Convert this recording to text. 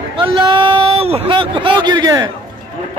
अल्लाह अकबर, गिर गए।